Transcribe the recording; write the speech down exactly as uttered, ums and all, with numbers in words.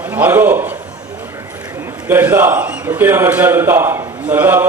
ಹಾಗೂ ದೇಶದ ಮುಖ್ಯ ಮನುಷ್ಯರಾದಂಥ ಸರ್ದಾರ್.